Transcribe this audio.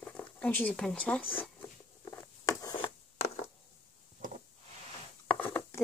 And she's a princess.